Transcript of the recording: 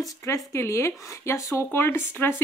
Stress के लिए या so called stress.